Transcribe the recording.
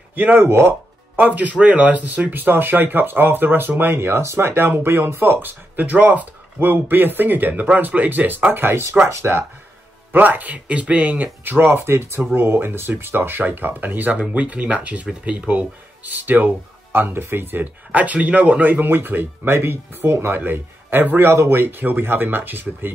You know what? I've just realised the Superstar Shake-Ups after WrestleMania, SmackDown will be on Fox. The draft will be a thing again. The brand split exists. Okay, scratch that. Black is being drafted to Raw in the Superstar Shake-Up, and he's having weekly matches with people still undefeated. Actually, you know what? Not even weekly. Maybe fortnightly. Every other week, he'll be having matches with people.